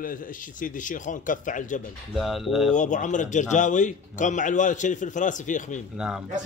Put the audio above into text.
سيدي الشيخون كف على الجبل. لا لا. وأبو عمرو الجرجاوي. نعم. كان مع الوالد شريف الفراسي في اخميم. نعم.